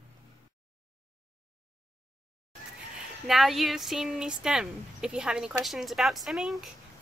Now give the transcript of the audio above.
Now you've seen me stem. If you have any questions about stemming,